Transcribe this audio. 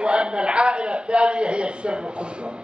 وأن العائلة الثانية هي السر كله.